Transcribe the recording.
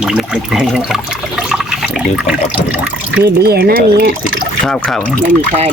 เล็กๆ น้อยๆ เดี๋ยวของกลับไปนะ ที่ดีนะเนี่ย ครับ ครับ ไม่มีใคร